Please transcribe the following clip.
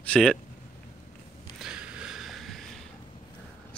Sit.